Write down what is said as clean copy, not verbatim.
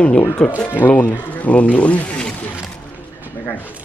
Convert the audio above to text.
Nhũn cực, lùn, lùn nhũn.